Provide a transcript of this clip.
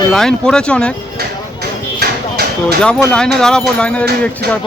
Line পড়েছে অনেক, তো যাবো লাইনে দাঁড়াবো, লাইনে দাঁড়িয়ে দেখছি তারপর।